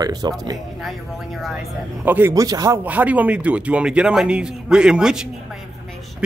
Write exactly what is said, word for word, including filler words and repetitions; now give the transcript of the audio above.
Yourself to me. Okay, now you're rolling your eyes at me. Okay, which how how do you want me to do it? Do you want me to get on my knees? Why do you need my, why In which do you need my information?